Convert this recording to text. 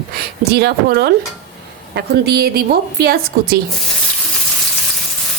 জিরা ফোড়ন। এখন দিয়ে দিব পেঁয়াজ কুচি।